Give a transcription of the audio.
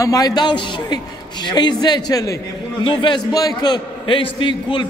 Mai dau și 10 lei. Nu vezi, băi, că ești în cul.